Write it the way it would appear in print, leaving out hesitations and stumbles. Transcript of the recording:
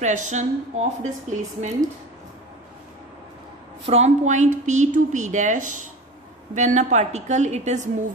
Expression of displacement from point P to P dash when a particle it is moving.